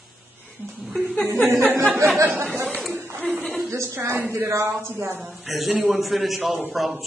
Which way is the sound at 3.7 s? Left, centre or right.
Right.